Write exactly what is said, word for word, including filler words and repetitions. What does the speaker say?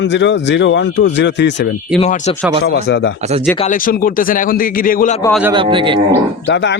Zero zero one two zero three seven. Imo WhatsApp সব আছে? সব আছে দাদা। আচ্ছা, যে কালেকশন করতেছেন এখন থেকে কি রেগুলার পাওয়া যাবে আপনাকে? দাদা।